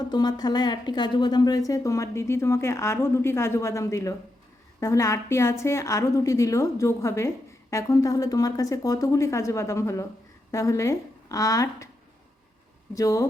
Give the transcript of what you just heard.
তোমার থালায় 8টি কাজু বাদাম রয়েছে, তোমার দিদি তোমাকে আরও 2টি কাজু বাদাম দিল, তাহলে 8টি আছে, আরও 2টি দিল, যোগ হবে। এখন তাহলে তোমার কাছে কতগুলি কাজু বাদাম হলো? তাহলে 8 যোগ।